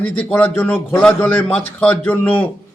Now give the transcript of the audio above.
রাজনীতি করার জন্য, ঘোলা জলে মাছ খাওয়ার জন্য।